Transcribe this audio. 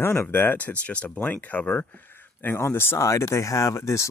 None of that. It's just a blank cover. And on the side, they have this